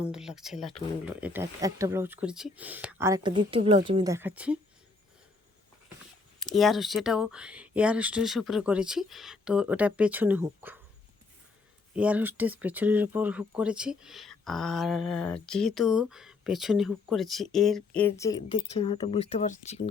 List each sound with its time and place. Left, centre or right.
0.0 s speech: centre
6.4 s speech: centre
11.9 s speech: centre